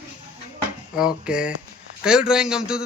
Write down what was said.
Okay, કયું drawing ગમતું હતું?